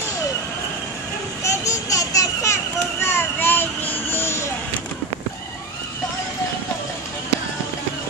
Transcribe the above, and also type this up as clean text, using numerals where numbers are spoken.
Daddy, the cat over very.